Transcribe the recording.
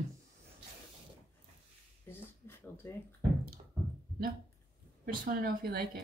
Is this a filter? No. We just want to know if you like it.